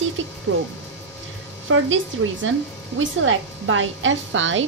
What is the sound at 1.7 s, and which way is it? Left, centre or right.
Speech, right.